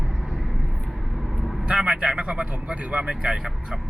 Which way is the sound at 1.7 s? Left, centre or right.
Centre.